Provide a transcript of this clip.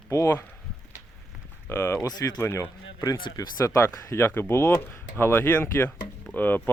По освітленню, в принципі, все так, як і було. Галогенки.